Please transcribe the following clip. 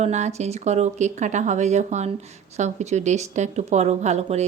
না, চেঞ্জ করো, কেক কাটা হবে যখন, সব কিছু ড্রেসটা একটু পরো ভালো করে।